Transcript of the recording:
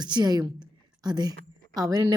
തീർച്ചയായും അതെ, അവനെന്നെ.